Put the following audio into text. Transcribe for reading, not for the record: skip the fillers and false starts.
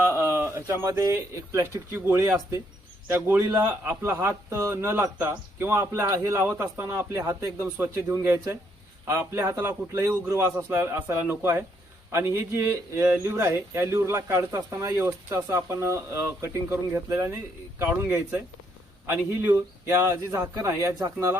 ह्याच्यामध्ये एक प्लॅस्टिकची गोळी असते. त्या गोळीला आपला हात न लागता किंवा आपल्या हे लावत असताना आपले हात एकदम स्वच्छ धुवून घ्यायचे आहे. आपल्या हाताला कुठलाही उग्रवास असायला नको आहे. आणि हे जे ल्यूर आहे, या ल्यूरला काढत असताना व्यवस्थित असं आपण कटिंग करून घेतलेलं आणि काढून घ्यायचं आहे. आणि ही ल्यूर या जी झाकण आहे, या झाकणाला.